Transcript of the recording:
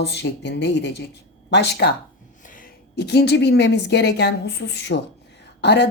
Şeklinde gidecek. Başka? İkinci bilmemiz gereken husus şu. Arada